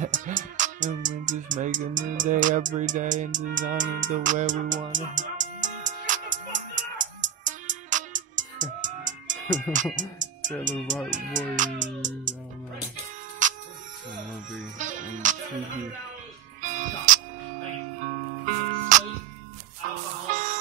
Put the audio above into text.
And we're just making the day every day and designing the way we want it. Trailer Park Boys, I don't know. Movie on TV.